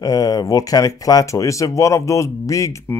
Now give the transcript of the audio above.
volcanic plateau. It's one of those big